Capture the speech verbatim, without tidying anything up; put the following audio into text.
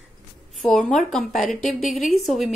Former comparative degree, so we